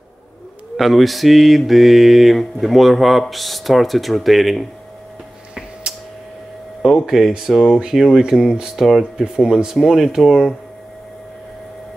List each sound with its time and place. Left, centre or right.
0.7 s mantra: centre
6.8 s speech: centre
8.2 s speech: centre
8.7 s mantra: centre
9.2 s speech: centre